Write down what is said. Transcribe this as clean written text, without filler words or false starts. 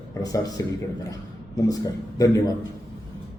प्रसार सगळीकडे करा. नमस्कार, धन्यवाद.